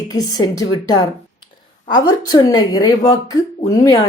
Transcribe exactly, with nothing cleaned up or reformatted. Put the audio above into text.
சென்று விட்டார். அவர் சொன்ன இறைவாக்கு உண்மையான.